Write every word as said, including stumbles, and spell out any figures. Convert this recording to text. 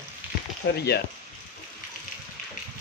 ફરિયા.